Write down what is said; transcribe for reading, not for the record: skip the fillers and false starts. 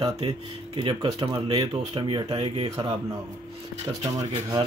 चाहते कि जब कस्टमर ले तो उस टाइम ये हटाए कि ख़राब ना हो। कस्टमर के घर।